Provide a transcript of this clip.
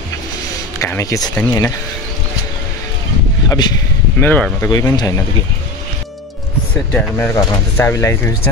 कामै के छ त नि होइन। अब मेरो घरमा त कोही पनि छैन त के सेटहरू, मेरो घरमा त चाबी लगाइदिएको।